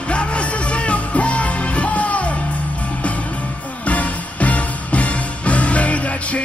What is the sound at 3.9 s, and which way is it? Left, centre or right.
Music, left.